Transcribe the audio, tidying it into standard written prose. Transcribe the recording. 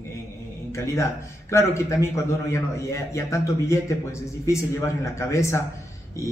En calidad. Claro que también cuando uno ya, no, ya tanto billete, pues es difícil llevar en la cabeza.